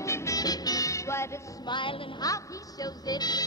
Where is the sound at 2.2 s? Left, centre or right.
Left.